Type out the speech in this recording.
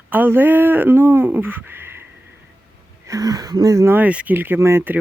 Але, ну, не знаю, скільки метрів.